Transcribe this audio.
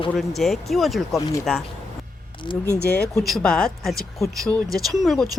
요거를 이제 끼워 줄 겁니다. 여기 이제 고추밭, 아직 고추 이제 첫물고추.